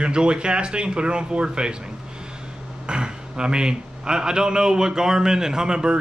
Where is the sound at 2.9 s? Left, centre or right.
Right.